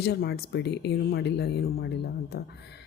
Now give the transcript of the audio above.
ಬೇಜಾರು ಮಾಡಿಸ್ಬೇಡಿ, ಏನೂ ಮಾಡಿಲ್ಲ, ಏನೂ ಮಾಡಿಲ್ಲ ಅಂತ.